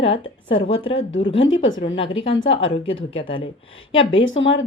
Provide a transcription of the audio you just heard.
सर्वत्र दुर्गंधी पसरून नागरिकांचं आरोग्य धोक्यात आले. या बेसुमार.